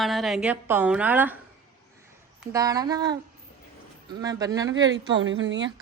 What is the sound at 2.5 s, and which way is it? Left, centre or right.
Speech, centre.